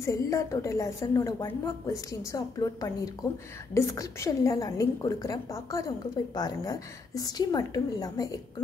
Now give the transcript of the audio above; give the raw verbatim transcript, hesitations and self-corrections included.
எல்லாத்தோட லெசனோட one mark கொஸ்டின்ஸும் upload பண்ணியிருக்கோம். டிஸ்கிரிப்ஷனில் நான் லிங்க் கொடுக்குறேன், பார்க்காதவங்க போய் பாருங்கள். ஹிஸ்ட்ரி மட்டும் இல்லாமல் எக்கனாமிக்ஸ்.